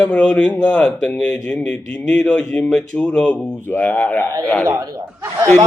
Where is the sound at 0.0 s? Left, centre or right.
Centre.